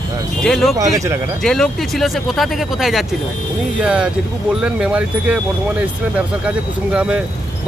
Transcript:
যে লোকটি ছিল সে কোথা থেকে কোথায় যাচ্ছিল? উনি যেটুকু বললেন, মেমারি থেকে বর্ধমানে এসেছিলেন ব্যবসার কাজে, কুসুমগ্রামে।